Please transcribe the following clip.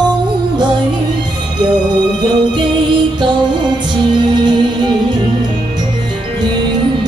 裏，悠悠幾度情。